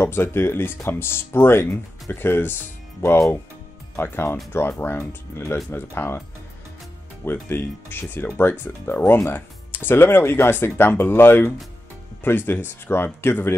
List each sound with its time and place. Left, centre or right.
0.0 s speech: left
7.2 s speech: left